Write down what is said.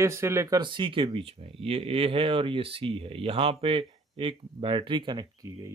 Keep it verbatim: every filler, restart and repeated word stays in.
से लेकर सी के बीच में, ये ए है और ये सी है, यहाँ पे एक बैटरी कनेक्ट की गई।